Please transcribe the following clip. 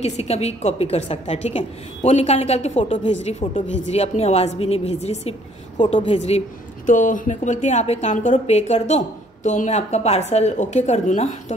किसी का भी कॉपी कर सकता है, ठीक है। वो निकाल निकाल के फ़ोटो भेज रही, फ़ोटो भेज रही, अपनी आवाज़ भी नहीं भेज रही, सिर्फ फ़ोटो भेज रही। तो मेरे को बोलती है आप एक काम करो, पे कर दो तो मैं आपका पार्सल ओके कर दूँ ना। तो।